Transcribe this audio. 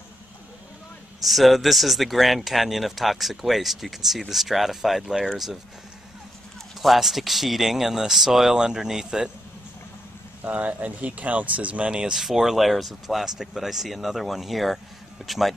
So this is the Grand Canyon of toxic waste. You can see the stratified layers of plastic sheeting and the soil underneath it. And he counts as many as 4 layers of plastic, but I see another one here, which might